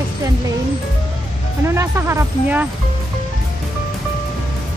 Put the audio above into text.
Pedestrian lane. Ano nasa harap niya?